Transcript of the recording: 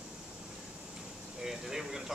And today we're going to talk